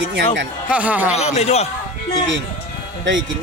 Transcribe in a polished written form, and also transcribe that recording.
กินอิหยังกัน ฮ่าฮ่าฮ่า รอบเลยด้วย จริงๆได้กิน